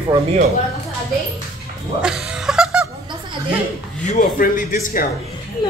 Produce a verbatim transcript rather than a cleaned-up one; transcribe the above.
For a meal. One thousand a day? What? One thousand a day? You, you a friendly discount.